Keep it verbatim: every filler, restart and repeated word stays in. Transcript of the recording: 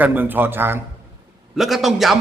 การเมืองชอช้าง แล้วก็ต้องย้ำ